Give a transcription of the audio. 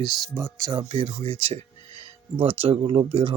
Piece বাচ্চা বের হয়েছে। বাচ্চাগুলো বের।